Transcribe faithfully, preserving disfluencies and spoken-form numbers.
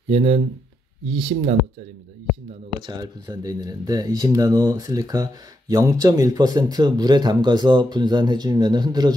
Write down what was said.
얘는 이십 나노짜리입니다. 이십 나노가 잘 분산되어 있는데 이십 나노 실리카 영 점 일 퍼센트 물에 담가서 분산해 주면 흔들어.